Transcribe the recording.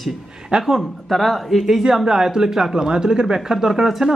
এখন তারা এই যে আমরা আয়তলেখটা আঁকলাম, আয়তলেখের ব্যাখ্যার দরকার আছে না?